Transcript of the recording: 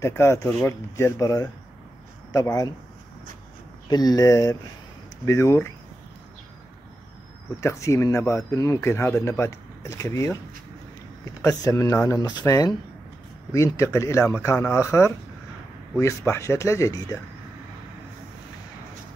تكاثر ورد الجربرة طبعا بالبذور وتقسيم النبات. من ممكن هذا النبات الكبير يتقسم من هنا نصفين وينتقل إلى مكان آخر ويصبح شتلة جديدة.